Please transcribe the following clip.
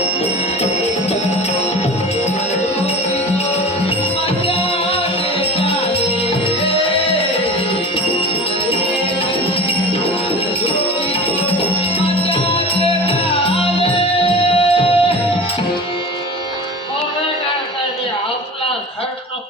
आपला खर्च.